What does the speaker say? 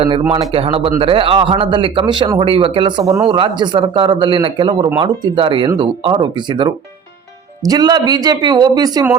ನಿರ್ಮಾಣಕ್ಕೆ ಹಣ ಬಂದರೆ ಆ ಹಣದಲ್ಲಿ ಕಮಿಷನ್ ಹೊಡೆಯುವ ಕೆಲಸವನ್ನು ರಾಜ್ಯ ಸರ್ಕಾರದಲ್ಲಿನ ಕೆಲವರು ಮಾಡುತ್ತಿದ್ದಾರೆ ಎಂದು ಆರೋಪಿಸಿದರು. ಜಿಲ್ಲಾ ಬಿಜೆಪಿ ಒಬಿಸಿ.